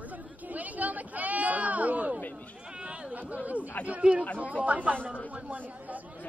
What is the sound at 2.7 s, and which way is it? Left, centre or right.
Chatter, right.